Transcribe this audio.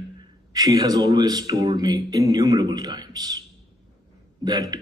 She has always told me innumerable times that